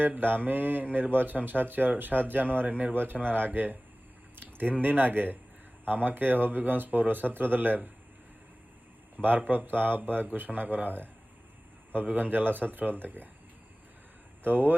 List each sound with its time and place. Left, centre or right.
0.0 s speech: right
4.4 s a sound: right
4.7 s speech: right
9.2 s speech: right
14.4 s speech: right